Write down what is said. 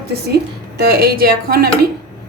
তো এই যে এখন আমি